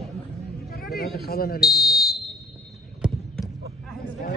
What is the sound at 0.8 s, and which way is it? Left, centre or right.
Speech, left.